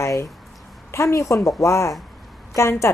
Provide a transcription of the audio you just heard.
ถ้ามีคนบอกว่า การจัด